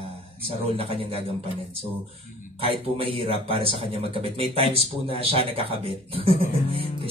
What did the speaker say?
role na kanyang gagampanan. So, kahit po mahirap para sa kanya magkabit. May times po na siya nagkakabit.